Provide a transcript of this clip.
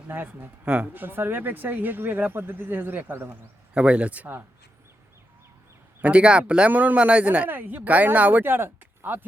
नाहीच नाही. पण सर्वापेक्षा ही एक वेगळ्या पद्धतीचे हेच रेकॉर्ड म्हणा. ह्या बैलाच. हा. म्हणजे काय आपलाय म्हणून म्हणायचं नाही. काय ही बैल आहे. आत.